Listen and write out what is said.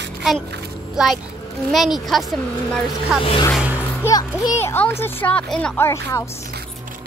And like many customers coming. He owns a shop in our house.